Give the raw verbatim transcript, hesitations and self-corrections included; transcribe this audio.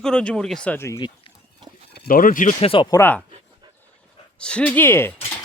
그런지 모르겠어. 아주 이게 너를 비롯해서 보라, 슬기.